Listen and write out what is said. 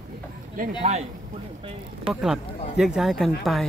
เล่นไพ่ ก็กลับแยกย้ายกันไป